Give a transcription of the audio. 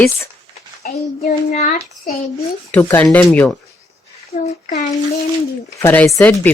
I do not say this to condemn you. To condemn you. For I said.